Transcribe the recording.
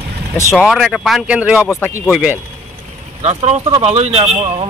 শহরের একটা প্রাণ কেন্দ্রের অবস্থা কি কইবেন? রাস্তার অবস্থাটা ভালোই না। এখন।